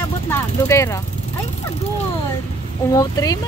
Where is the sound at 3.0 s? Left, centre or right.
Centre.